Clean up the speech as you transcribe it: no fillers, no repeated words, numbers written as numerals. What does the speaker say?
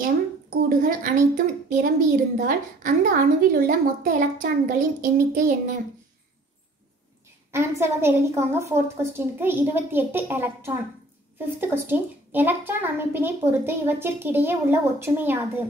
M கூடுகள் அனைத்தும் நிரம்பியிருந்தால் அந்த அணுவில் உள்ள மொத்த எலக்ட்ரான்களின் எண்ணிக்கை என்ன? ஆன்சர் வந்து எழுதிக்கோங்க. ஃபோர்த் கொஸ்டினுக்கு 28 electron. Fifth question, electron அமைப்பினை பொறுத்து இவற்றிற்கிடையே உள்ள ஒற்றுமை யாது?